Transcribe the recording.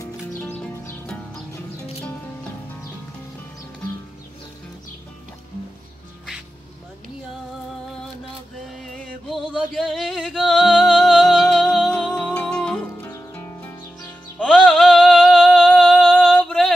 Mañana de boda llega. Abre.